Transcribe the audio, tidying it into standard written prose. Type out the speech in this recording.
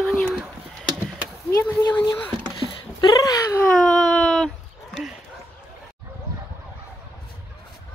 Andiamo, andiamo, andiamo, andiamo. Bravo!